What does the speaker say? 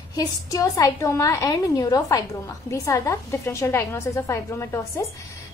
Histiocytoma and neurofibroma. These are the differential diagnosis of fibromatosis.